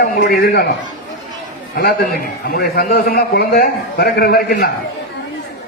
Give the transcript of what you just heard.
உங்களுடைய எதிர்காலம். நல்லா தெரிஞ்சுங்க. நம்மளுடைய சந்தோஷம்னா குழந்தை பிறக்கிற வரைக்கும் தான்.